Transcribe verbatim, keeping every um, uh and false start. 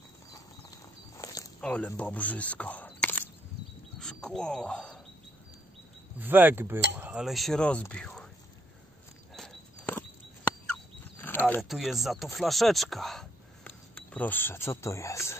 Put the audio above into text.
Ale bobrzysko. Szkło. Wek był, ale się rozbił. Ale tu jest za to flaszeczka. Proszę, co to jest?